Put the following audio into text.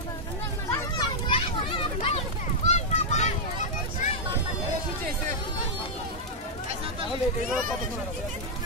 তাহলে এইভাবে কতক্ষণ?